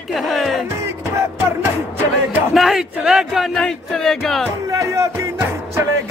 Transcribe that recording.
है। Leak paper नहीं चलेगा, नहीं चलेगा, नहीं चलेगा। सुन ले योगी, नहीं चलेगा।